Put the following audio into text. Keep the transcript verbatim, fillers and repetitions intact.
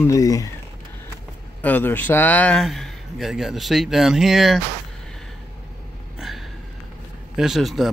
The other side, got, got the seat down here. This is the